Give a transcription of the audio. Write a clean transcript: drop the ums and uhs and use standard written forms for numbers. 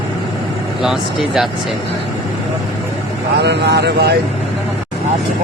লঞ্চটি যাচ্ছে। আরে না রে ভাই।